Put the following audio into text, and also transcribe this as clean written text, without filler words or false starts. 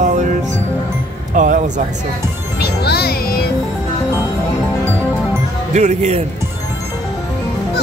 Oh, that was awesome. It was. Do it again.